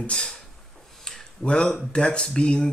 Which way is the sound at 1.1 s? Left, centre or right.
Centre.